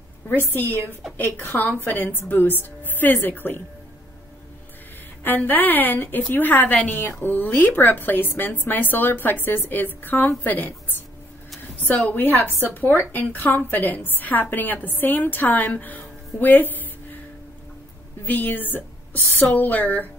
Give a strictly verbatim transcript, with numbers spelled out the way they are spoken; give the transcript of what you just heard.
Receive a confidence boost physically. And then if you have any Libra placements, my solar plexus is confident. So we have support and confidence happening at the same time with these solar